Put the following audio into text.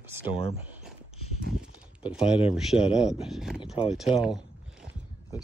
Storm. But if I had ever shut up, I'd probably tell that.